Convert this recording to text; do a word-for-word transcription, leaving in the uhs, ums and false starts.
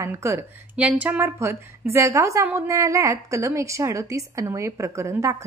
मानकर यांच्यामार्फत जळगाव जामोद न्यायालयात कलम एकशे अडतीस अन्वये प्रकरण दाखल.